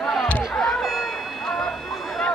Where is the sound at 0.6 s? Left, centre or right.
Centre.